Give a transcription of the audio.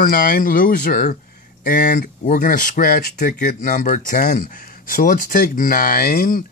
9, loser, and we're going to scratch ticket number 10. So let's take 9.